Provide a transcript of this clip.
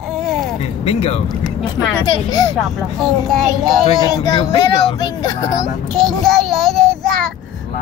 Bingo. ខ្ញុំស្មានតែគេចប់រហូត Twinkle Twinkle Little Bingo. Twinkle little star.